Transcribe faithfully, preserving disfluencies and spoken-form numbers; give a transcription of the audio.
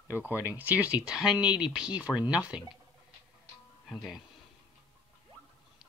The recording. Seriously, ten eighty p for nothing. Okay.